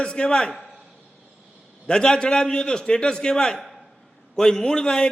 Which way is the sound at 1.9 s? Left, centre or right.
Centre.